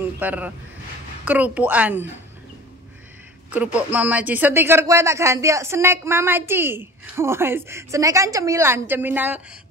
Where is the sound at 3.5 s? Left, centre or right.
Centre.